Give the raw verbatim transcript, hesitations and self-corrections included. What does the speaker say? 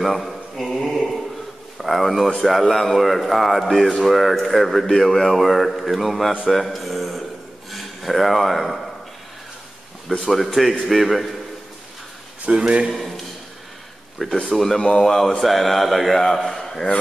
Know. Mm-hmm. I don't know, say a long work, hard days work, every day we are work. You know what I say? Yeah, man. That's what it takes, baby. See me? Pretty soon them all want to sign an autograph, you know?